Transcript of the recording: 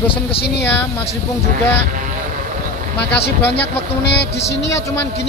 Bosen kesini ya, Mas Ipung juga. Makasih banyak waktunya di sini ya, cuman gini.